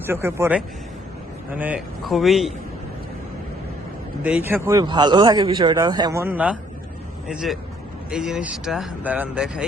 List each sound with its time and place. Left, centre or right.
0.0 s speech: centre
4.2 s speech: centre